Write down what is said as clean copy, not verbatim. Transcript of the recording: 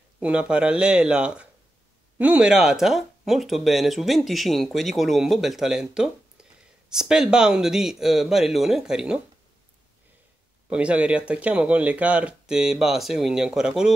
Una parallela numerata, molto bene, su 25 di Colombo, bel talento. Spellbound di Barellone, carino. Poi mi sa che riattacchiamo con le carte base, quindi ancora Colombo.